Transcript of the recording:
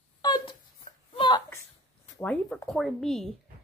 And Max, why are you recording me?